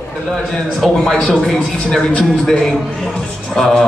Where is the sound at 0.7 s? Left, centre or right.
Centre.